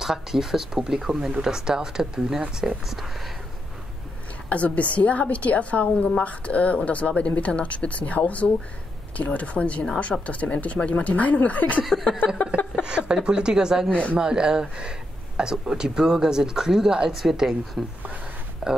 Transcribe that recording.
Attraktiv fürs Publikum, wenn du das da auf der Bühne erzählst? Also bisher habe ich die Erfahrung gemacht, und das war bei den Mitternachtsspitzen ja auch so, die Leute freuen sich den Arsch ab, dass dem endlich mal jemand die Meinung geigt. Weil die Politiker sagen ja immer, also die Bürger sind klüger, als wir denken.